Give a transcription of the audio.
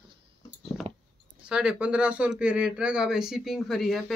1550 रुपये रेट रहेगा भाई, शिपिंग फ्री है।